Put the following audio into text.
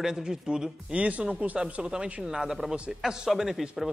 Dentro de tudo, e isso não custa absolutamente nada para você, é só benefício para você.